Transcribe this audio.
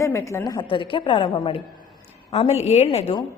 ಮೆಟ್ಲನ್ನು ಹತ್ತೋದಕ್ಕೆ ಪ್ರಾರಂಭ ಮಾಡಿ. ಆಮೇಲೆ ಏಳನೇದು.